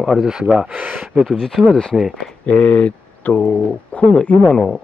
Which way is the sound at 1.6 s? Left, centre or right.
Right.